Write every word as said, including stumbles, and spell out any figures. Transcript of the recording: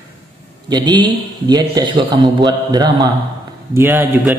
Jadi dia tidak suka kamu buat drama. Dia juga.